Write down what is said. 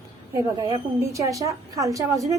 हे बघा, या कुंडीच्या अशा खालच्या बाजूने.